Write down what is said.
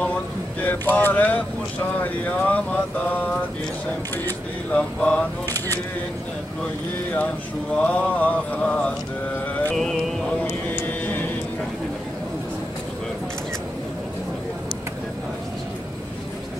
Και παρέχουσα ιάματα της εν πίστη λαμβάνουσιν ευλογίαν σου άχραντε. Αμήν.